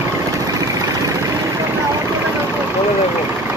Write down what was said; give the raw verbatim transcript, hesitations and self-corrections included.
চলে যাবো।